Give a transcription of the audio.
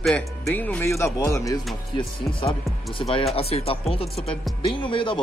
Pé bem no meio da bola mesmo, aqui assim, sabe? Você vai acertar a ponta do seu pé bem no meio da bola.